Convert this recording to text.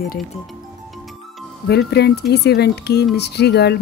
दे रही थी। Well friends, इस इवेंट की मिस्ट्री गर्ल।